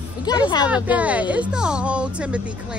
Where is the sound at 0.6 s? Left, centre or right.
Centre.